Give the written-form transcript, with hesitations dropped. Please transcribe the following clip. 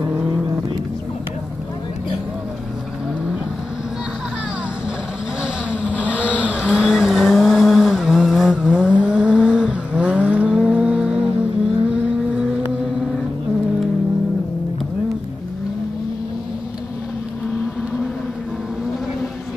(no speech)